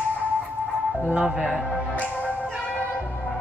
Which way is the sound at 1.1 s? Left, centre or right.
Centre.